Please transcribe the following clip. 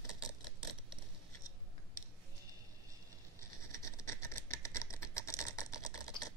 (no speech)